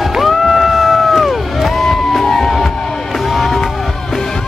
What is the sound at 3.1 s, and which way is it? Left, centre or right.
Music, centre.